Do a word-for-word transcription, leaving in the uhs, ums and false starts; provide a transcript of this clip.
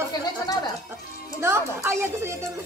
Porque no he hecho nada. No, ay, entonces yo tengo.